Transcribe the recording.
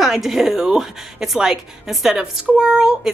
I do. It's like instead of squirrel,